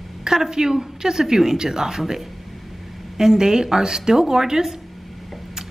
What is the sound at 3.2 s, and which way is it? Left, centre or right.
A woman's voice, right.